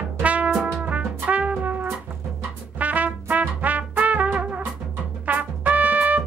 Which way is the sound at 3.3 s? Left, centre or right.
Centre.